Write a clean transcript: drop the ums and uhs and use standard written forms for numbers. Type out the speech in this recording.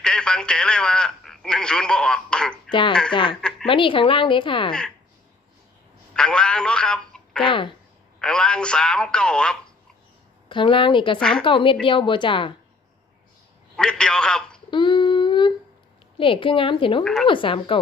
ใจฝังใจเลยว่า10บ่ออก จ้าจ้ามานี่ข้างล่างเด้ค่ะ ข้างล่างเนาะครับ จ้า ข้างล่าง39ครับ ข้างล่างนี่ก็39เม็ดเดียวบ่จ้า เม็ดเดียวครับ เลขคืองามแท้เนาะ39